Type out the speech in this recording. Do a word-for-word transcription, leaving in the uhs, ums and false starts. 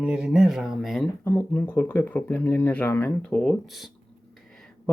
Rağmen, ama onun korku ve problemlerine rağmen, trotz.